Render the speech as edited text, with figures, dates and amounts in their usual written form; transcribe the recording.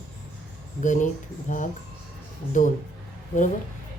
गणित भाग 2, बरोबर.